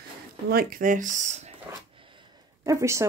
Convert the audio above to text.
Like this, every so